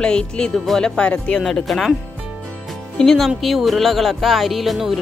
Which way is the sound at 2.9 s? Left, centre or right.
Centre.